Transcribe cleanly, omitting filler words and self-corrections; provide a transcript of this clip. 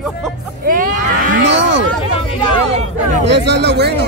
No. Eso es lo bueno.